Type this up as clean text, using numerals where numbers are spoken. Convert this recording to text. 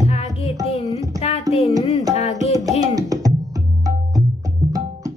धागे तिन ता तिन धागे धिन।